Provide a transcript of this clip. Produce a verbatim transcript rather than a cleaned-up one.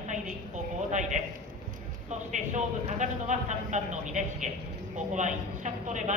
で一歩後退です。そして勝負かかるのはさんばんの峰重。ここはいっ着取れば。